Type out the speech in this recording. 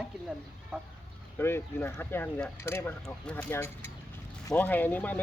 กินนั่นผัก ก็เลยอยู่นะหัดยางนี่แหละก็เลยมาเอามาหัดยาง หมอให้อันนี้มา